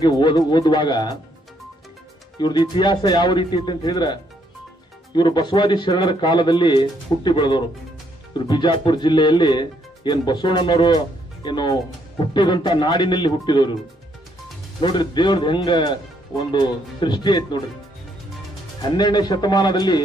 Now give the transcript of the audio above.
ಓದುವಾಗ ಇವ್ರದ್ದು ಇತಿಹಾಸ ಯಾವ ರೀತಿ ಐತೆ ಅಂತ ಹೇಳಿದ್ರೆ, ಇವರು ಬಸವಾದಿ ಶರಣರ ಕಾಲದಲ್ಲಿ ಹುಟ್ಟಿ ಬೆಳೆದವರು. ಇವರು ಬಿಜಾಪುರ ಜಿಲ್ಲೆಯಲ್ಲಿ ಏನ್ ಬಸವಣ್ಣನವರು ಏನು ಹುಟ್ಟಿದಂತ ನಾಡಿನಲ್ಲಿ ಹುಟ್ಟಿದವರು ಇವರು. ನೋಡ್ರಿ, ದೇವ್ರದ್ದು ಹೆಂಗ ಒಂದು ಸೃಷ್ಟಿ ಐತ್ ನೋಡ್ರಿ. 12ನೇ ಶತಮಾನದಲ್ಲಿ.